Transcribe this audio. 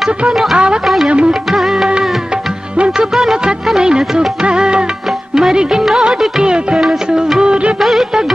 ఉంచుకోను ఆవకాయ ముక్క, ఉంచుకోను చక్కనైన చుక్క, మరిగి నోటికే తెలుసు ఊరు బయట.